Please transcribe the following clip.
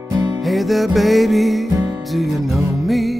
Hey there, baby, do you know me?